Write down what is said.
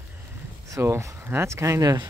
So that's kind of